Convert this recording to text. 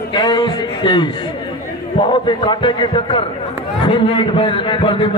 21-23, बहुत ही कांटे की टक्कर। फिर रेड पर प्रदीप।